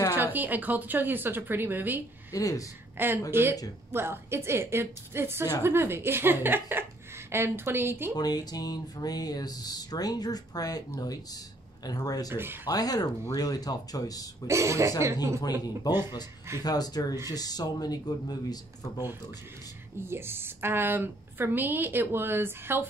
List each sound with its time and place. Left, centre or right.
0.1 s a woman's voice: right
2.3 s speech: left
3.3 s a woman's voice: right
8.2 s speech: left
14.5 s speech: right
16.6 s speech: left
20.0 s a woman's voice: right